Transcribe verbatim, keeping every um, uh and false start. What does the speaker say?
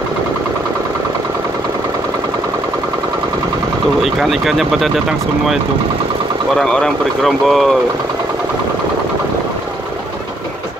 Tuh ikan-ikannya pada datang semua itu. Orang-orang bergerombol.